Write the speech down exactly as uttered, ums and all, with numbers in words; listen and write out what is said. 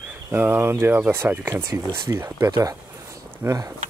Uh, on the other side you can see this better. Yeah.